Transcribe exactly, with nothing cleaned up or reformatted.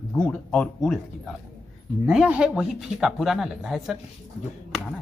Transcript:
गुड़ और उड़द की दाल। नया है वही फीका पुराना लग रहा है सर, जो पुराना।